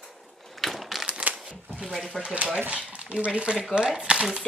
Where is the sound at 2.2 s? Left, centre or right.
Centre.